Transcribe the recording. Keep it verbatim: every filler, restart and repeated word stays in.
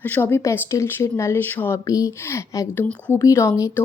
সবই pastel shade, নাহলে সবই একদম খুবই রঙে। তো।